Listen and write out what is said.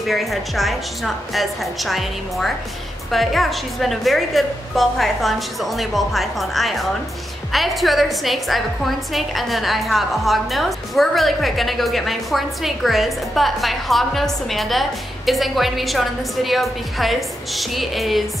Very head shy. She's not as head shy anymore. But yeah, she's been a very good ball python. She's the only ball python I own. I have two other snakes. I have a corn snake and then I have a hognose. We're really quick gonna go get my corn snake Grizz, but my hognose Samanda isn't going to be shown in this video because she is